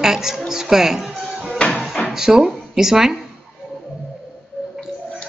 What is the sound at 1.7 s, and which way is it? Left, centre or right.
Music, centre.